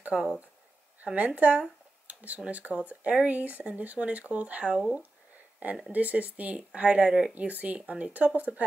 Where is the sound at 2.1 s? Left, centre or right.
Right.